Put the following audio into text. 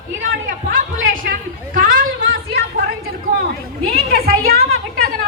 இதோடைய பாப்புலேஷன் கால்வாசியா குறைஞ்சிருக்கும். நீங்க செய்யாம விட்டதுனால.